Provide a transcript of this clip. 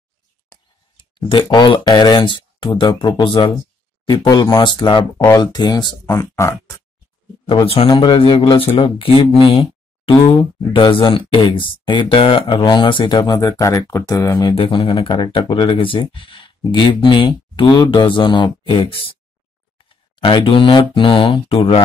They all arrange to the proposal. People must love all things on earth. তারপর 6 নম্বরে যেগুলো ছিল, "Give me two dozen eggs", এটা রং আছে, এটা আপনাদের কারেক্ট করতে হবে। আমি দেখুন এখানে কারেক্টটা করে রেখেছি। "Give me two dozen of eggs." I do not know to.